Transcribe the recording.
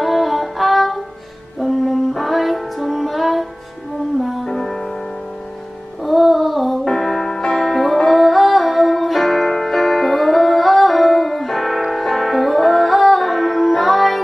But my mind's on much mouth. Oh, oh, oh, oh, my mind's.